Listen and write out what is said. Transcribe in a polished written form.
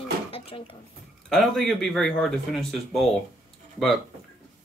A drink of. I don't think it'd be very hard to finish this bowl, but.